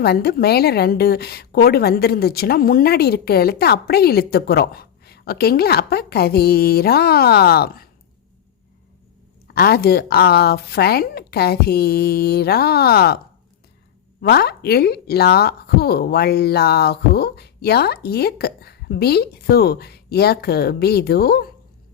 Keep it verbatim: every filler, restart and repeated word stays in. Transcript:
வந்து மேலே ரெண்டு கோடு வந்திருந்துச்சுன்னா முன்னாடி இருக்க எழுத்தை அப்படியே இழுத்துக்கிறோம். ஓகேங்களா? அப்போ கதீரா, அது ஆஃபன் கதீரா. வ இல் லாஹு வல்லாஹு, யா இக் பி து யக் பிது.